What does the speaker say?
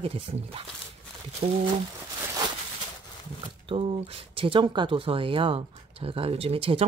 됐습니다. 그리고 이것도 재정가 도서예요. 저희가 요즘에 재정